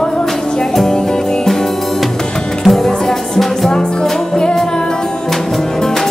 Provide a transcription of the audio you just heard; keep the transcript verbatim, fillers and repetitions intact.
Žitia chýli, k tebe zrak svoj s láskou upieram.